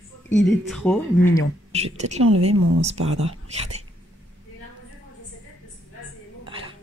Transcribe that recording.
Il est trop mignon. Je vais peut-être l'enlever, mon sparadrap. Regardez. Voilà.